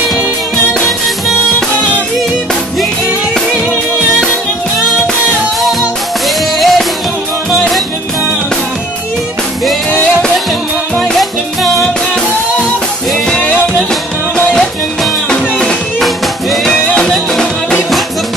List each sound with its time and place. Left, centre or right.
6.2 s music: centre
11.0 s music: centre
13.4 s music: centre